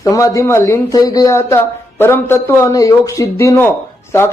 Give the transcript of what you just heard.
સમાધિમાં લીન થઈ ગયા હતા. પરમ તત્વ અને યોગ સિદ્ધિનો.